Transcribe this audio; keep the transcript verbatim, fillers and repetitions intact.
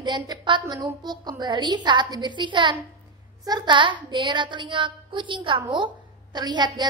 Dan cepat menumpuk kembali saat dibersihkan. Serta daerah telinga kucing kamu terlihat gatal.